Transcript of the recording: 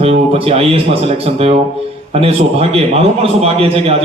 થયું, પછી આઈએએસમાં સિલેક્શન થયો અને સૌભાગ્ય, મારું પણ સૌભાગ્ય છે કે આજે.